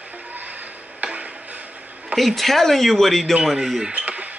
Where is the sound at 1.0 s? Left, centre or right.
Right.